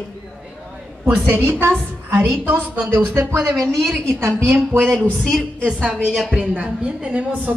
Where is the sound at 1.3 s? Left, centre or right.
Right.